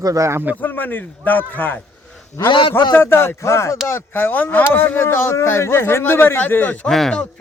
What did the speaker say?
ভাই আপনি মুসলমানের দাওয়াত খায়, আবার খরচার দাওয়াত খায়, খায়, অন্য দাওয়াত খায়, হিন্দু বাড়িতে। হ্যাঁ।